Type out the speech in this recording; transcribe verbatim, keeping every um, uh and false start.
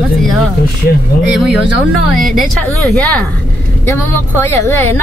Gì đó em mới vô giấu nó để cha ư rồi ha giờ mà mà khó giờ ư.